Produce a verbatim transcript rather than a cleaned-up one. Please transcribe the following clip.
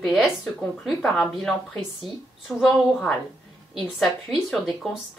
P S se conclut par un bilan précis, souvent oral. Il s'appuie sur des constats.